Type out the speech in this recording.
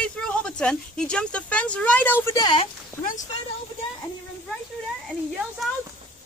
Through Hobbiton, he jumps the fence right over there, runs further over there, and he runs right through there, and he yells out.